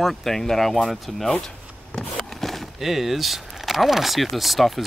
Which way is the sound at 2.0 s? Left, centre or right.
Centre.